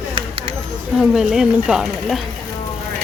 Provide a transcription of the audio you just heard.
വിലയൊന്നും കാണുന്നില്ല.